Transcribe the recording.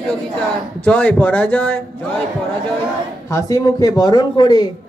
জয় পরাজয়, জয় পরাজয় হাসি মুখে বরণ করে।